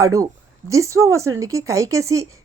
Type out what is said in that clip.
విశ్వవసునికి Kaikasi.